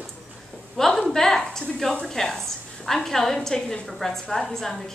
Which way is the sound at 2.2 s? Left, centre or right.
Centre.